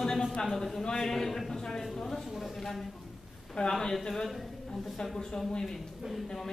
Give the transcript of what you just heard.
Demostrando que tú no eres el responsable de todo, seguro que va mejor. Pero vamos, yo te veo, has empezado el curso muy bien. De momento.